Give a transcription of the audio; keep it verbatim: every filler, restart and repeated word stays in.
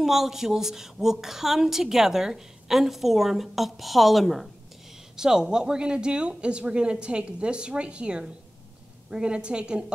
Molecules will come together and form a polymer. So what we're gonna do is we're gonna take this right here. We're gonna take an